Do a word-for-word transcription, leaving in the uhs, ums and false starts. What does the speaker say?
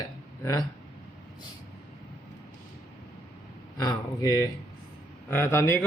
นะ อ่าโอเค เอ่อตอนนี้ก็